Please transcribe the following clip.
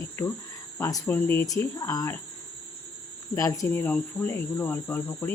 একটু পাঁচফোড়ন দিয়েছি আর দালচিনি, রংফুল এগুলো অল্প অল্প করে।